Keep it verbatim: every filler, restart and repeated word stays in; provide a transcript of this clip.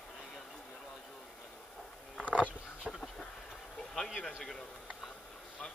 Buraya geldim, yarı acı oldu galiba. O hangi inanca göre abi? Hangi?